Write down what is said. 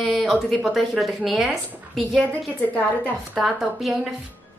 οτιδήποτε χειροτεχνίες, πηγαίνετε και τσεκάρετε αυτά τα οποία είναι.